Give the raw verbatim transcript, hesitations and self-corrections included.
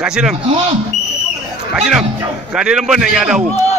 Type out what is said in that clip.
Gashi nan, gashi nan, ga dai lambar nan ya dawo.